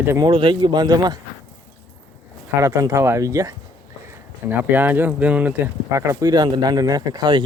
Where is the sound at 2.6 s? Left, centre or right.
Centre.